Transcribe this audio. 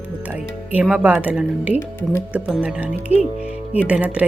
పోతాయి. యమబాధల నుండి విముక్తి పొందడానికి ఈ ధనత్రయోదశి.